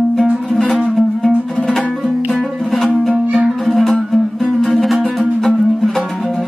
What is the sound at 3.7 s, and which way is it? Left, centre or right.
Music, centre.